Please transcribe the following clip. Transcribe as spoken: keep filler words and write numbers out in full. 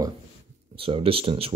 So distance